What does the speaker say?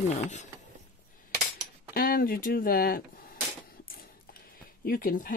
Enough. And you do that. You can